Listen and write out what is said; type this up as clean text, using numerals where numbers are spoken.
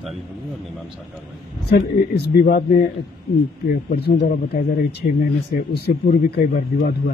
होगी और नियमानुसार कार्रवाई। सर, इस विवाद में परिजनों द्वारा बताया जा रहा है कि 6 महीने से उससे पूर्व भी कई बार विवाद हुआ।